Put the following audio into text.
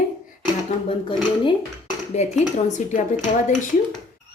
ઢાંકણ બંધ કરી અને 2થી 3 સીટી આપણે થવા દઈશું.